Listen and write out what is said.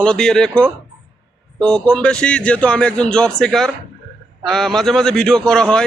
Follow দিয়ে রেখো। তো কম বেশি যেহেতু আমি একজন জব সেকার, মাঝে মাঝে ভিডিও করা হয়।